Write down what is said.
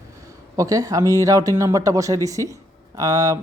ওকে, আমি রাউটিং নাম্বারটা বসাই দিছি।